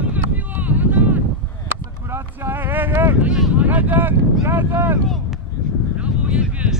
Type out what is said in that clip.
Asekuracja, ej, ej, ej! Jeden, jeden!